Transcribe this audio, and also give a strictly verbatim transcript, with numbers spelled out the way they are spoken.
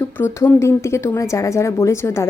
তো প্রথম দিন থেকে তোমরা যারা যারা বলেছো দাদা।